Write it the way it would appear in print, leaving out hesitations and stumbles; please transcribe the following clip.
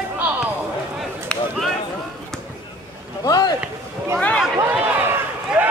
Jawohl!